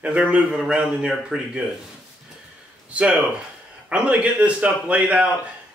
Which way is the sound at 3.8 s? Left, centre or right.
Right.